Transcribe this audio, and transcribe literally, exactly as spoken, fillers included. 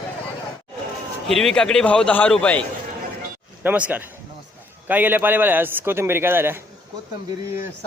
हिरवी काकडी भाव दहा रुपये. नमस्कार. नमस्कार. काय गेल्या पालेभाज्या आज? कोथिंबीर काय झाल्या? कोथंबिरी.